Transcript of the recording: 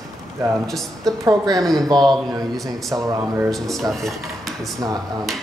Just the programming involved, you know, using accelerometers and stuff is not.